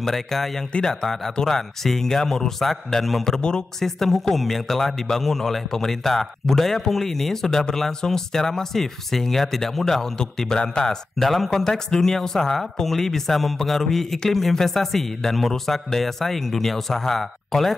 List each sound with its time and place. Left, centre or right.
0.0 s a man's voice: centre
3.3 s a man's voice: centre
4.0 s a man's voice: centre
11.1 s speech: centre